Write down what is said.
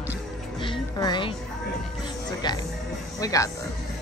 Right? It's okay. We got this.